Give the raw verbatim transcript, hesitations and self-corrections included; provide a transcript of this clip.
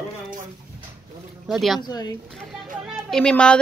La tía. Y mi madre.